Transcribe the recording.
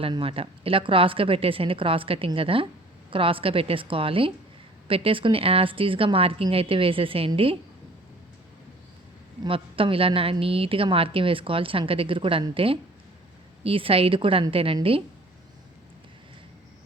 అనమాట. ఇలా క్రాస్గా పెట్టేసేయండి. క్రాస్ కటింగ్ కదా, క్రాస్గా పెట్టేసుకోవాలి. పెట్టేసుకుని యాజ్ టీజ్గా మార్కింగ్ అయితే వేసేసేయండి. మొత్తం ఇలా నీట్గా మార్కింగ్ వేసుకోవాలి. చంక దగ్గర కూడా అంతే, ఈ సైడ్ కూడా అంతేనండి.